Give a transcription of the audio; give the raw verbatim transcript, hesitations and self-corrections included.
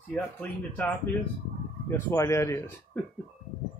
See how clean the top is? Guess why that is.